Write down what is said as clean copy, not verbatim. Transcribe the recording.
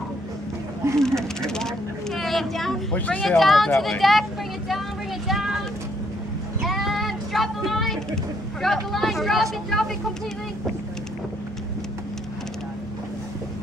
Okay, down. Bring it down to the deck. Bring it down, bring it down. And drop the line. Drop the line. Drop it, drop it completely.